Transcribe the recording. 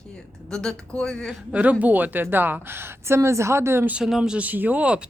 Додаткові. Роботи, да. Це ми згадуємо, що нам же ж йоп.